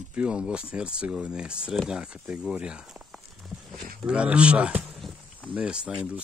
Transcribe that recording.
Šampion Bosne i Hercegovine, srednja kategorija, Gareša, mesna industrija.